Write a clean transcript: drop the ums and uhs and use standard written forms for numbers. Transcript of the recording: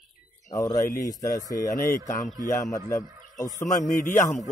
और रैली इस तरह से अनेक काम किया। मतलब उस समय मीडिया हमको।